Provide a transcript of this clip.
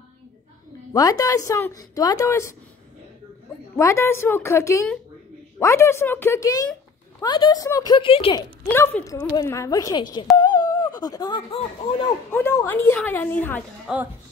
Why do I smell cooking? Why do I smell cooking? Why do I smell cooking? Okay, nothing's gonna ruin my vacation. Oh no, oh no, I need hide, I need hide.